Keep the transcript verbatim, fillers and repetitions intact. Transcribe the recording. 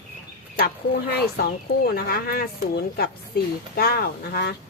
จับคู่ให้ สอง คู่นะคะ ห้าสิบ กับ สี่สิบเก้า นะคะ